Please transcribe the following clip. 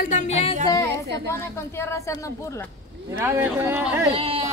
Él también se pone con tierra a hacernos burla. Mira, vete.